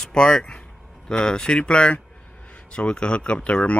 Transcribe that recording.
Part, the CD player, so we could hook up the remote.